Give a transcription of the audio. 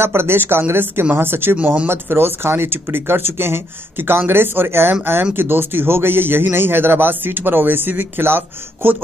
प्रदेश कांग्रेस के महासचिव मोहम्मद फिरोज खान ये टिप्पणी कर चुके हैं कि कांग्रेस और AIMIM की दोस्ती हो गई है। यही नहीं, हैदराबाद सीट पर ओवैसी के खिलाफ खुद।